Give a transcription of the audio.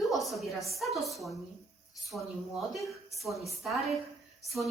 Było sobie raz stado słoni. Słoni młodych, słoni starych, słoni.